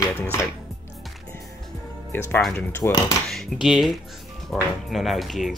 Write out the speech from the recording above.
I think it's 512 gigs, or no, not gigs.